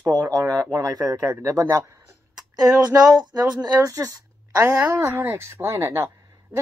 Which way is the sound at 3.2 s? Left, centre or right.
Right.